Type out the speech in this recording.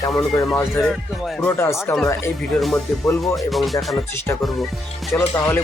কেমন করে মাছ ধরে, পুরোটা আজকে আমরা এই ভিডিওর মধ্যে বলবো এবং দেখানোর চেষ্টা করব। চলো তাহলে।